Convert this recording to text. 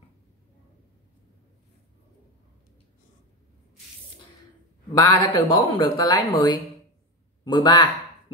3 ta trừ 4 không được, ta lấy 10, 13.